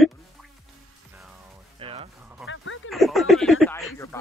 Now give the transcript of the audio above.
No, it's not bone. I've broken a bone inside of your